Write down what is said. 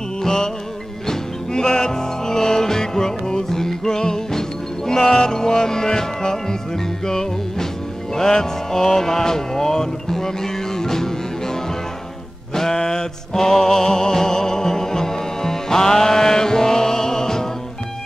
Love that slowly grows and grows, not one that comes and goes. That's all I want from you. That's all I want.